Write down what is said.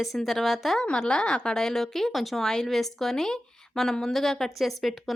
వేసిన తర్వాత మరలా ఆ కడాయిలోకి కొంచెం ఆయిల్ వేసుకొని మనం ముందుగా కట్ చేసి పెట్టుకున్న.